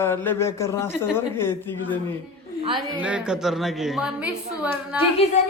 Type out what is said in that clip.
लय बेकार नाचतात बरं का तिघी जणी. आणि लय खतरनाक आहे. मम्मी सुवर्णा. तिघी जणी.